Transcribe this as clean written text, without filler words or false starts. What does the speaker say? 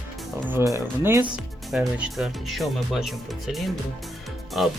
Вниз, перший, четвертий, що ми бачимо по циліндру?